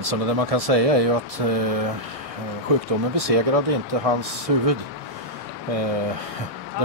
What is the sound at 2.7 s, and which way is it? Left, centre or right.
Speech, right.